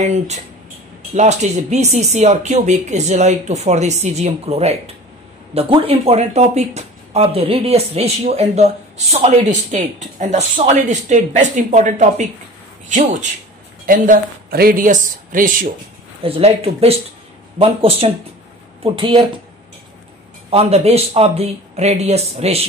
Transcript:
And last is BCC or cubic is like to for the cesium chloride. The good important topic of the radius ratio and the solid state, and the solid state best important topic huge, and the radius ratio is like to best one question put here on the base of the radius ratio.